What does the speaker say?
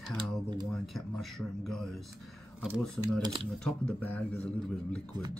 How the Winecap mushroom goes. I've also noticed in the top of the bag there's a little bit of liquid.